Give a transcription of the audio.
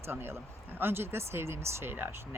Tanıyalım. Öncelikle sevdiğimiz şeyler ne?